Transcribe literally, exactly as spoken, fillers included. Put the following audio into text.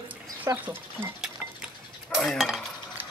쌌어. 아야.